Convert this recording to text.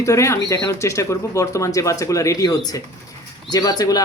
ভিতরে আমি দেখানোর চেষ্টা করব বর্তমান যে বাচ্চাগুলো রেডি হচ্ছে, যে বাচ্চাগুলো।